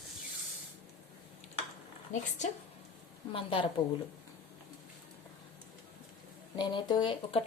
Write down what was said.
Next మందార పువ్వులు. నేనైతే ఒక